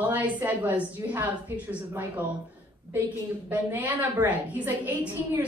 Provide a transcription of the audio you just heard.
All I said was, do you have pictures of Michael baking banana bread? He's like 18 years